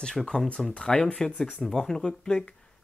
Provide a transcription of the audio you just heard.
Herzlich willkommen zum 43. Wochenrückblick.